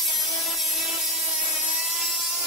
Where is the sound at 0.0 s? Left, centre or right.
Centre.